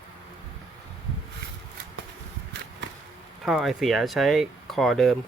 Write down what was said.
ท่อไอเสียใช้คอเดิม